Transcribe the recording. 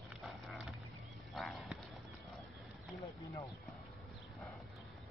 You let me know.